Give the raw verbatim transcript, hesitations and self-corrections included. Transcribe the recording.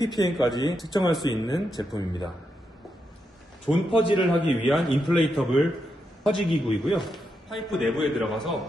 피피엠까지 측정할 수 있는 제품입니다. Zone purge를 하기 위한 inflatable purge 기구이고요. 파이프 내부에 들어가서.